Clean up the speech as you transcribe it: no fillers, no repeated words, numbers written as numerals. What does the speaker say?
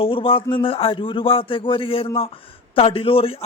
ഭാഗത്ത് നിന്ന് അരൂര് ഭാഗത്തേക്ക് വരികയായിരുന്ന തടിലോറി.